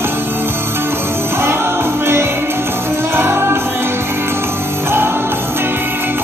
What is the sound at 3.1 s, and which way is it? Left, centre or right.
Music, right.